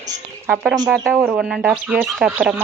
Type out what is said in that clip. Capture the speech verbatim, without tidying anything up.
அப்புறம் பார்த்தா ஒரு one and half இயர்ஸ்க்கு அப்புறமா.